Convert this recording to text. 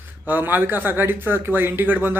महाविकास आघाडीचं किंवा इंडी गठबंधन.